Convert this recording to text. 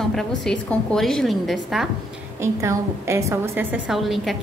Para vocês com cores lindas, tá? Então, é só você acessar o link aqui.